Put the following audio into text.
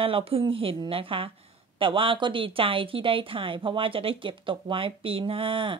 เราเพิ่งเห็นนะคะ แต่ว่าก็ดีใจที่ได้ถ่าย เพราะว่าจะได้เก็บตกไว้ปีหน้า